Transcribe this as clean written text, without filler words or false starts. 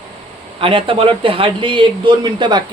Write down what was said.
आणि आता मला वाटते हार्डली 1-2 मिनटं बाकी.